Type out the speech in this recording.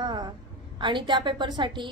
आणि त्या पेपरसाठी.